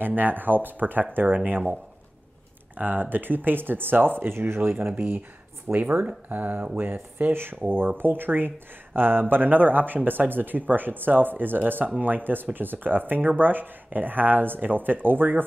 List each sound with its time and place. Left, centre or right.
0.0 s speech: right
2.8 s speech: right